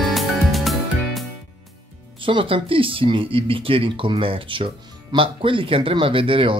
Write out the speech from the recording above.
Sono tantissimi i bicchieri in commercio, ma quelli che andremo a vedere